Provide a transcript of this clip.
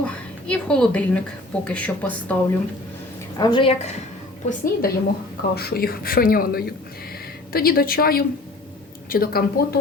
І в холодильник поки що поставлю. А вже як поснідаємо кашею пшоняною, тоді до чаю чи до компоту.